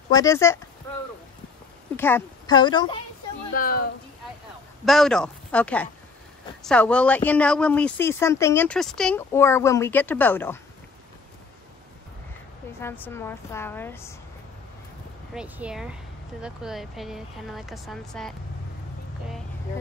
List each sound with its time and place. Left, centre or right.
0.1 s a woman's voice: centre
2.0 s a woman's voice: centre
3.5 s speech: left
4.8 s speech: centre
12.8 s a woman's voice: centre
15.3 s speech: centre